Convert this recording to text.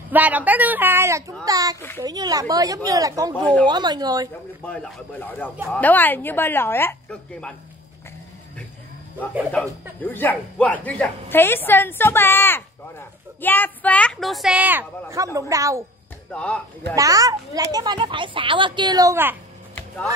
Và động tác thứ hai là chúng ta kiểu như là bơi giống như là con rùa á mọi người. Giống như bơi lội đâu. Đó. Đúng rồi, như bơi lội á. Cực kỳ mạnh. Đó, từ từ, dữ dằn quá, dữ dằn. Thí sinh số 3. Gia Phát đua xe không đụng đầu. Đó, đó là cái banh nó phải xạ qua kia luôn rồi. Đó.